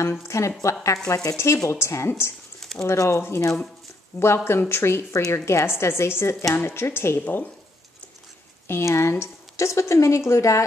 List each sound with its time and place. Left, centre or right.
0.3 s speech: left
1.3 s a woman's voice: left
4.1 s speech: left
4.5 s a woman's voice: left
8.6 s a woman's voice: left